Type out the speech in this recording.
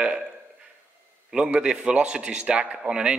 Longer the velocity stack on an